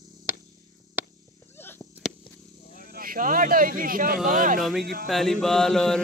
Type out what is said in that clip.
Shot होएगी, शाबाश। नौवीं की पहली बॉल और।